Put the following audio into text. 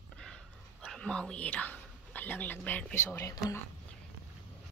और माऊ ये रहा, अलग अलग बेड पे सो रहे हैं दोनों।